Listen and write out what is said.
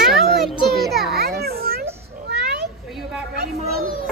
Summer, to be honest. Are you about ready, Mom?